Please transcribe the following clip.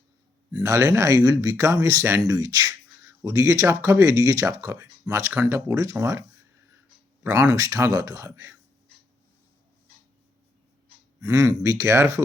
নালে না I will become a sandwich. ওদিকে চাপ খাবে, এদিকে চাপ খাবে, মাঝখানটা পড়ে তোমার প্রাণ ওষ্ঠাগত হবে। Be careful.